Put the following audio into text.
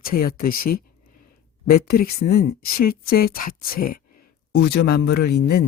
자체였듯이 매트릭스는 실제 자체, 우주 만물을 잇는.